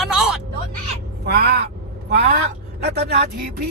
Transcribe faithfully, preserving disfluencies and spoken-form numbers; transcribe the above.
โนด โดนแน่ ฟ้า ฟ้า รัตนาทีพี่